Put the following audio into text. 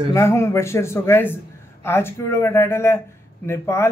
मैं हूं Mubashir. So guys, आज की वीडियो का टाइटल है नेपाल।